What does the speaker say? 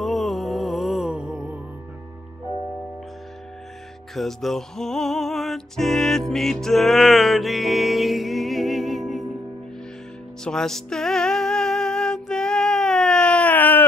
'Cause the whore did me dirty. So I stand there.